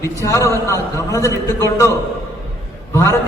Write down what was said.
ವಿಚಾರವನ್ನ ಗಮನದಲ್ಲಿಟ್ಟುಕೊಂಡು ಭಾರತೀಯ.